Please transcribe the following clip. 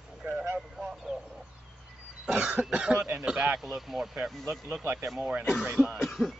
Okay, how's the front look? The front and the back look like they're more in a straight line.